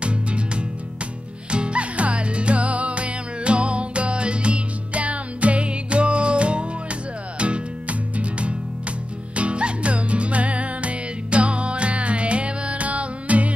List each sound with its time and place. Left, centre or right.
1.5 s music: right
9.3 s music: right